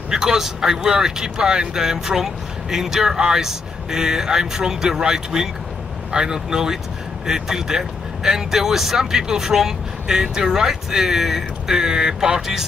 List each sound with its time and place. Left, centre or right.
0.1 s speech: centre